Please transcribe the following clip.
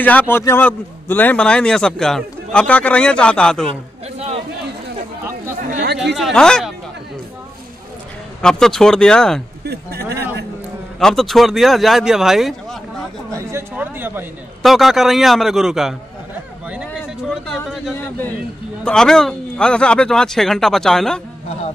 जहाँ पहुंचे हम दुल्हन बनाई नहीं है सबका। अब क्या कर रही है चाहता तू? हाँ? अब तो छोड़ दिया, अब तो छोड़ दिया, जाए दिया भाई। छोड़ दिया भाई ने। तो क्या कर रही है हमारे गुरु का? भाई ने कैसे छोड़ दिया इतना जल्दी? तो अबे तो वहाँ 6 घंटा बचा है ना।